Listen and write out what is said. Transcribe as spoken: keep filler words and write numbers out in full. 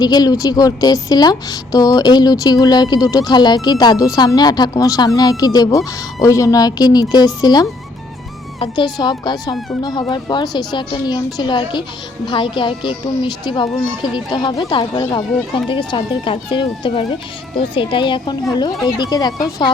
এদিকে লুচি করতে এসেছিলাম, তো এই লুচিগুলো আর কি দুটো থালা আর কি দাদুর সামনে আর ঠাকুমার সামনে আর কি দেবো, ওই জন্য আর কি নিতে এসেছিলাম। শ্রাদ্ধের সব কাজ সম্পূর্ণ হবার পর শেষে একটা নিয়ম ছিল আর কি, ভাইকে আর কি একটু মিষ্টি বাবুর মুখে দিতে হবে, তারপরে বাবু ওখান থেকে শ্রাদ্ধের কাজ সেরে উঠতে পারবে। তো সেটাই এখন হলো। এইদিকে দেখো সব।